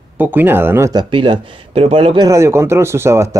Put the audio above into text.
Poco y nada, ¿no? Estas pilas. Pero para lo que es radiocontrol se usa bastante.